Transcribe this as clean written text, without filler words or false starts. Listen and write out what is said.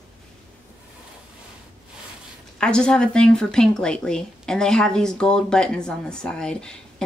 I just have a thing for pink lately, and they have these gold buttons on the side.